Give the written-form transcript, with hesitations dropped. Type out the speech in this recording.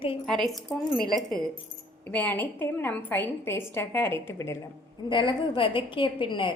அரை ஸ்பூன் மிளகு. இவை அனைத்தையும் நாம் ஃபைன் பேஸ்டாக அரைத்து விடலாம். இந்த அளவு வதக்கிய பின்னர்.